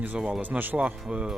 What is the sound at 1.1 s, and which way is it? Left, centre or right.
Music, right.